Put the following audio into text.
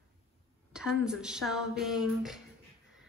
Tons of shelving.